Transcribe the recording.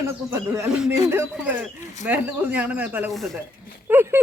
കുത്തത്, അല്ലെങ്കിൽ നിന്റെ മേലെ കുത്തി ഞങ്ങളുടെ മേത്തല കുത്തത്.